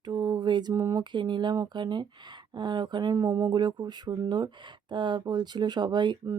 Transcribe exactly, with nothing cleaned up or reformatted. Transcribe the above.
একটু ভেজ মোমো খেয়ে নিলাম ওখানে। আর ওখানের মোমোগুলো খুব সুন্দর। তা বলছিল সবাই।